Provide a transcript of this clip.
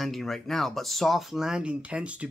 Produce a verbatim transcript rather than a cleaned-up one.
Landing right now, but soft landing tends to